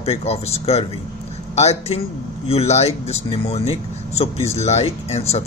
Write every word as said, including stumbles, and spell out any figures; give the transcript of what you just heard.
Of scurvy. I think you like this mnemonic, so please like and subscribe.